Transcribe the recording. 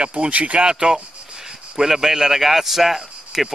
Appuncicato quella bella ragazza che